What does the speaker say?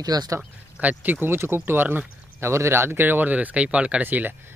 கஷ்டம், கத்தி குமிச்சு கூப்பிட்டு வரணும். வருது அதுக்கு வருது ஸ்கைப்பால் கடைசியில்.